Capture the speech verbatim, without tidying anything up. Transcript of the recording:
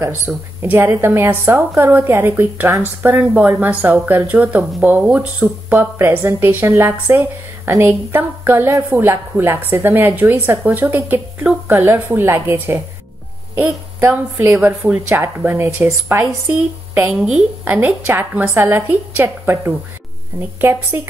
કરશું. જ્યારે તમે આ સર્વ કરો ત્યારે કોઈ ટ્રાન્સપરન્ટ બોલમાં સર્વ કરજો તો બહુ જ સુપર પ્રેઝન્ટેશન લાગશે અને એકદમ કલરફુલ આખું લાગશે. તમે આ જોઈ શકો છો કે કેટલું કલરફુલ લાગે છે. એકદમ ફ્લેવરફુલ ચાટ બને છે, સ્પાઇસી, ટેંગી અને ચાટ મસાલાથી ચટપટું અને કેપ્સિકમ.